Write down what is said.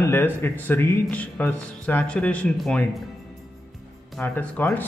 Unless it's reached a saturation point, that is called